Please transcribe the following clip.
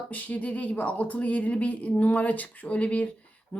67'li gibi 6'lı 7'li bir numara çıkmış. Öyle bir